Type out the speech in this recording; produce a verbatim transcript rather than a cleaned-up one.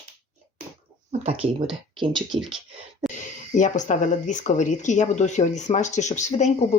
Отакий буде кінчик тільки. Я поставила дві сковорідки, я буду сьогодні смажити, щоб швиденько було.